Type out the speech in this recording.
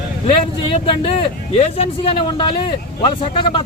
Plane చేయొద్దండి, ఏజెన్సీగానే ఉండాలి, వాళ్ళు చక్కగా.